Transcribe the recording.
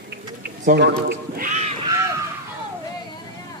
Sound.